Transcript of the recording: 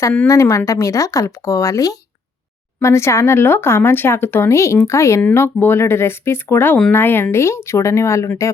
సన్నని మంట మీద కలుపుకోవాలి. మన ఛానల్లో కామాంచి ఆకుతోని ఇంకా ఎన్నో బోలెడు రెసిపీస్ కూడా ఉన్నాయండి. చూడని వాళ్ళు ఉంటే.